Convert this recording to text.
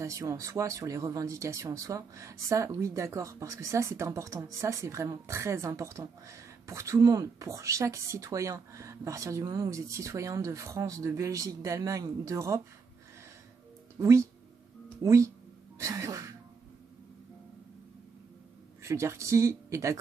En soi, sur les revendications en soi, ça oui d'accord, parce que ça c'est important, ça c'est vraiment très important pour tout le monde, pour chaque citoyen. À partir du moment où vous êtes citoyen de France, de Belgique, d'Allemagne, d'Europe, oui, oui. Je veux dire, qui est d'accord?